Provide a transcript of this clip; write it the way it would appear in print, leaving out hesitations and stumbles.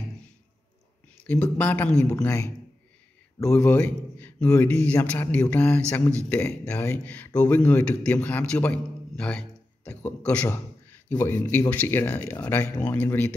Cái mức 300.000 một ngày đối với người đi giám sát điều tra xác minh dịch tễ đấy, đối với người trực tiếp khám chữa bệnh đây tại cơ sở. Như vậy y bác sĩ ở đây đúng không, nhân viên y tế.